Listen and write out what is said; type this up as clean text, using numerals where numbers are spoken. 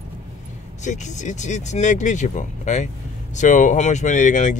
It's negligible, right? So how much money they're gonna